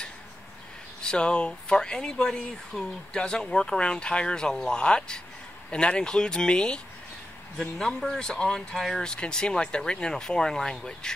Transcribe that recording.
So for anybody who doesn't work around tires a lot, and that includes me, the numbers on tires can seem like they're written in a foreign language.